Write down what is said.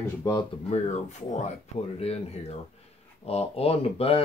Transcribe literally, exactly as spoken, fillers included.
About the mirror before I put it in here. Uh, on the back.